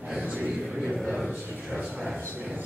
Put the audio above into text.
as we forgive those who trespass against